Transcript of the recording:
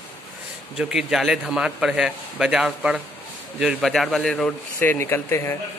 जो कि जाले धमात पर है, बाजार पर, जो बाजार वाले रोड से निकलते हैं।